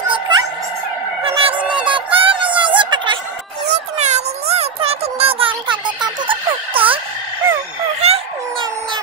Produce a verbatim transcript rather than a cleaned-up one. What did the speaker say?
देखो हमारी नूडल तैयार है। ये पकड़ा, ये तुम्हारे लिए थोड़ा ठंडा गर्म कर देता हूँ, ठीक है? फूक के। हाँ, नम नम।